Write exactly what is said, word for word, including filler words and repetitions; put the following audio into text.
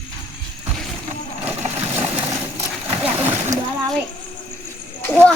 બાર આવે.